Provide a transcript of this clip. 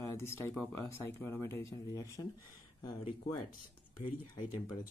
This type of cycloaromatization reaction requires very high temperature.